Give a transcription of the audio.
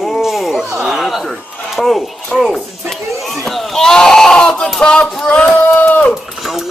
Oh, oh, oh. Oh, the top rope!